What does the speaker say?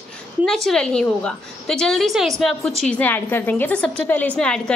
Natural ही होगा। तो जल्दी से इसमें आप कुछ चीज़ें ऐड कर देंगे। तो सबसे पहले इसमें ऐड कर